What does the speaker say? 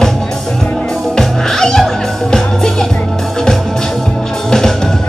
Hayi wena. Sige.